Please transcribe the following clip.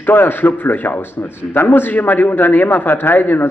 Steuerschlupflöcher ausnutzen. Dann muss ich immer die Unternehmer verteidigen und